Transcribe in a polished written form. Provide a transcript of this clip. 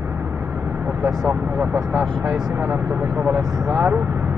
Ott lesz az akasztás helyszíne, nem tudom, hogy hova lesz az áru.